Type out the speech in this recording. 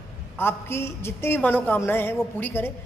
आपकी जितनी भी मनोकामनाएं हैं वो पूरी करे।